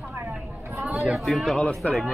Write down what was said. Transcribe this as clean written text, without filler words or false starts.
Egy ilyen tintahal, azt elég.